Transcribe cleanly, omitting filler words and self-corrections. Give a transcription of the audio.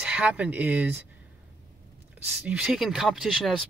Happened is you've taken competition out of